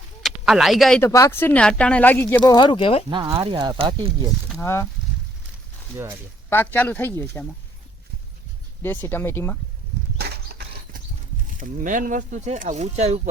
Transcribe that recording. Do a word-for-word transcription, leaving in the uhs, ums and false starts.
આ લાગ્યા એ તો પાક છે ને, અટાણે લાગી ગયા, બહુ સારું કહેવાય. ના, આર્યા પાકી ગયા છે. હા. જો આર્યા. પાક ચાલુ થઈ ગયો છે આમાં, દેશી ટમેટીમાં. મેન વસ્તુ છે આ ઊંચાઈ ઉપર.